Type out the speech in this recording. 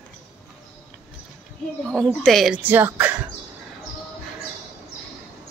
Hong terjak.